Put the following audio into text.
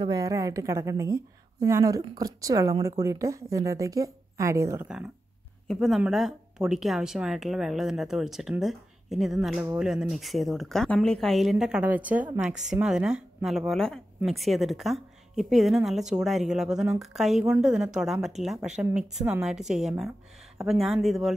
വേറെ ആയിട്ട് കിടക്കണ്ടെങ്കിൽ ഞാനൊരു കുറച്ച് വെള്ളം കൂടി കൂടിയിട്ട് ഇതിന്റെ അകത്തേക്ക് ആഡ് ചെയ്ത് കൊടുക്കുകയാണ്. ഇപ്പോൾ നമ്മുടെ പൊടിക്ക് ആവശ്യമായിട്ടുള്ള വെള്ളം ഇതിന്റെ അകത്ത് ഒഴിച്ചിട്ടുണ്ട്. ഇനി ഇത് നല്ലപോലെ ഒന്ന് മിക്സ് ചെയ്ത് കൊടുക്കുക. നമ്മൾ ഈ കയ്യിലിന്റെ കട വെച്ച് മാക്സിമം അതിനെ നല്ലപോലെ മിക്സ് ചെയ്തെടുക്കുക. ഇപ്പോൾ ഇതിന് നല്ല ചൂടായിരിക്കുമല്ലോ, അപ്പോൾ ഇത് നമുക്ക് കൈ കൊണ്ട് ഇതിനെ തൊടാൻ പറ്റില്ല, പക്ഷേ മിക്സ് നന്നായിട്ട് ചെയ്യാൻ വേണം. അപ്പോൾ ഞാൻ ഇതുപോലെ.